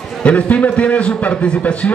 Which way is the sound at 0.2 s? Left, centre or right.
Left.